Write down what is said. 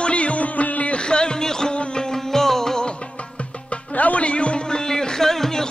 واليوم اللي خاني خون الله، أو اليوم اللي خاني.